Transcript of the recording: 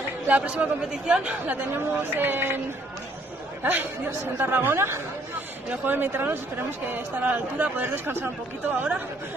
La próxima competición la tenemos en, ay, Dios, en Tarragona, en los Juegos Mediterráneos. Esperemos que estar a la altura, poder descansar un poquito ahora.